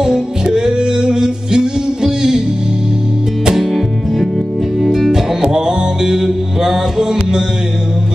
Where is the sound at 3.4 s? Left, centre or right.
Centre.